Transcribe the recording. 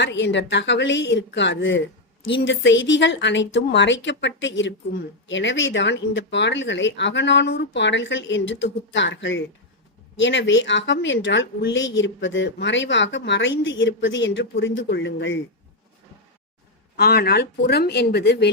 என்ற தகவலே இருக்காது. இந்த செய்திகள் அனைத்தும் மறைக்கப்பட்டு இருக்கும். எனவேதான் இந்த பாடல்களை அகநானூறு பாடல்கள் என்று தொகுத்தார்கள். எனவே அகம் என்றால் உள்ளே இருப்பது, மறைவாக மறைந்து இருப்பது என்று புரிந்து கொள்ளுங்கள். ஆனால் புறம் என்பது.